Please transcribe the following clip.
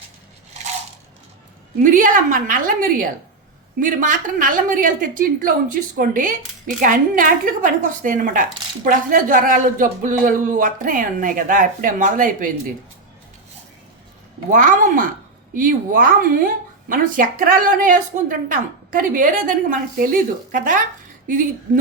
మిరియాలమ్మ, నల్ల మిరియాలు. మీరు మాత్రం నల్ల మిరియాలు తెచ్చి ఇంట్లో ఉంచేసుకోండి, మీకు అన్ని వాటికి పనికి వస్తాయి అన్నమాట. ఇప్పుడు అసలే జ్వరాలు, జబ్బులు, జలుబులు వస్తున్నాయి ఉన్నాయి కదా, ఇప్పుడే మొదలైపోయింది. వామమ్మ, ఈ వాము మనం చక్రాల్లోనే వేసుకుని తింటాం, కానీ వేరే దానికి మనకు తెలీదు కదా. ఇది.